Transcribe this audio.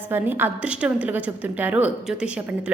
వారిని అదృష్టవంతులుగా చెబుతుంటారు జ్యోతిష్య పండితులు.